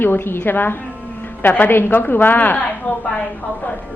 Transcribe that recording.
TOT ใช่ปะ แต่ประเด็นก็คือว่า มีหน่อยโทรไปเขาเปิดถึง